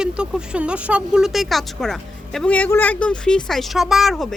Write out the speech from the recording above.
কিন্তু খুব সুন্দর, সবগুলোতেই কাজ করা এবং এগুলো একদম ফ্রি সাইজ, সবার হবে।